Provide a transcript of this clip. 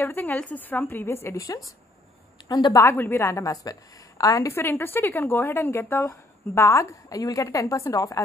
Everything else is from previous editions, and the bag will be random as well. And if you're interested, you can go ahead and get the bag. You will get a 10% off.